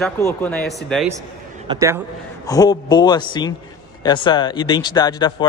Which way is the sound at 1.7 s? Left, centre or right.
Centre.